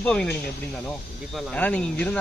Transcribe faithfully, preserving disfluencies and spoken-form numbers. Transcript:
போவீங்களா நீங்க எப்படி இருந்தாலும்? கண்டிப்பாக. ஏன்னா நீங்க இங்கிருந்து.